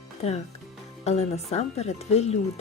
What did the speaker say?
Так, але насамперед ви люди.